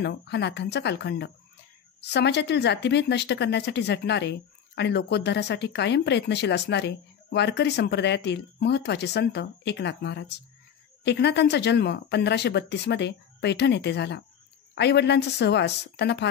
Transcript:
हा नाथांचा कालखंड. समाजातील जातीभेद नष्ट करण्यासाठी झटणारे आणि लोकोद्धारासाठी कायम प्रयत्नशील असणारे वारकरी संप्रदायातील महत्त्वाचे संत एकनाथ महाराज. एकनाथांचा जन्म 1532मध्ये पैठण येथे झाला. आईवडिलांचा सहवास त्यांना फार.